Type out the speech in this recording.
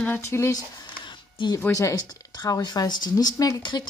Natürlich, die, wo ich ja echt traurig war, dass ich die nicht mehr gekriegt